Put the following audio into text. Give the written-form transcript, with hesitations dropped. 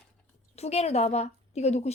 두 개를 놔봐. 네가 놓고.